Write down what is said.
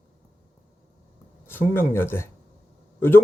숙명여대. 요.